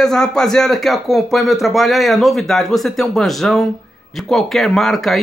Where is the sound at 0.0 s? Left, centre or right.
Centre.